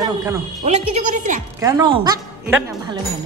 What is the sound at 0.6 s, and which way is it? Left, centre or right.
Speech, centre.